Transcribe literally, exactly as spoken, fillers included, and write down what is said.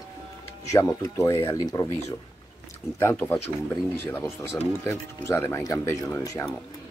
Diciamo tutto è all'improvviso. Intanto faccio un brindisi alla vostra salute, scusate, ma in campeggio noi usiamo.